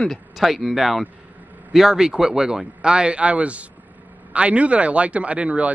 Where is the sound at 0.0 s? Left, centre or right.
Centre.